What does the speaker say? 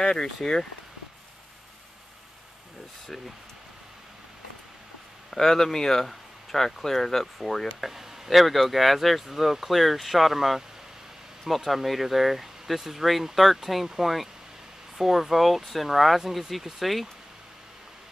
Batteries here. Let's see. Let me try to clear it up for you. There we go, guys. There's the little clear shot of my multimeter there. This is reading 13.4 volts and rising, as you can see.